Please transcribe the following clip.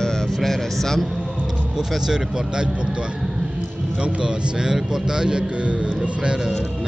Frère Sam pour faire ce reportage pour toi. Donc c'est un reportage que le frère.